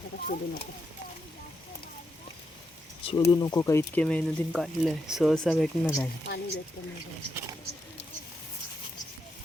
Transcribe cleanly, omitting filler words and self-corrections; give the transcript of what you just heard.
आता शोधू नको. शोधू नको का, इतके मेहनतीन काढलंय, सहसा भेटणार नाही. पाणी भेटतं.